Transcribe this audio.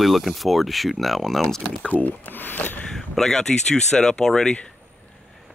Looking forward to shooting that one. That one's gonna be cool. But I got these two set up already.